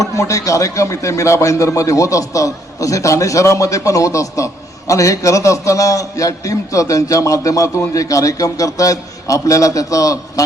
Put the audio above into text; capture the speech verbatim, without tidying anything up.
मोठमोठे कार्यक्रम इथे मीरा भाईंदरमध्ये होत असतात, तसे ठाणे शहरामध्ये पण होत असतात. आणि हे करत असताना या टीमचं त्यांच्या माध्यमातून जे कार्यक्रम करतायत, आपल्याला त्याचा.